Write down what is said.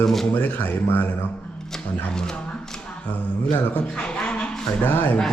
มันคงไม่ได้ไขมาเลยเนาะตอนทำอะ เดียวมั้งใช่ปะ เออไม่ได้เราก็ ไข่ได้ไหม ไขได้มัน